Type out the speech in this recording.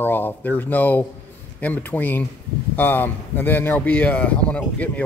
Off. There's no in between. And then there'll be a, I'm gonna get me a